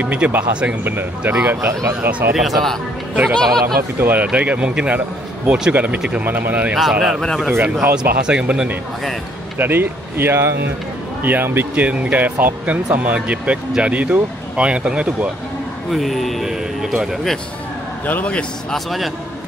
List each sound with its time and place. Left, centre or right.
0.0 s speech: centre
1.6 s speech: right
2.0 s speech: centre
2.3 s speech: centre
4.0 s speech: right
6.7 s speech: centre
9.6 s speech: right
11.7 s speech: centre
15.9 s speech: centre
18.0 s a man's voice: centre
18.9 s speech: centre